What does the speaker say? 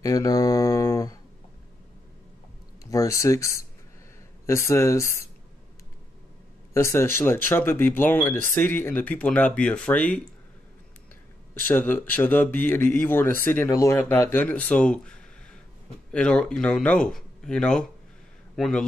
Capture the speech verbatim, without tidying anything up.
In uh, verse six, it says, it says, shall a trumpet be blown in the city and the people not be afraid? Shall the, shall there be any evil in the city and the Lord have not done it? So, it don't, you know, no, you know, when the